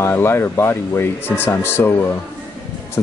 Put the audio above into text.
My lighter body weight, since